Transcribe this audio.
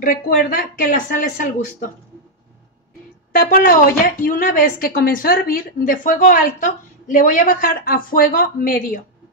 Recuerda que la sal es al gusto. Tapo la olla y una vez que comenzó a hervir de fuego alto, le voy a bajar a fuego medio.